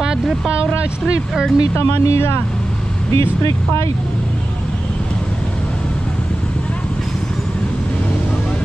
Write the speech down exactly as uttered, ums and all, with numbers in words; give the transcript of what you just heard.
Padre Faura Street, Ermita, Manila, District five.